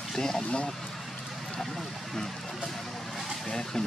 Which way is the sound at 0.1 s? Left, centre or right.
Centre.